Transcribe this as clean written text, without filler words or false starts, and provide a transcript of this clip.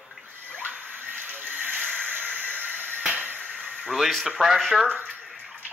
Release the pressure.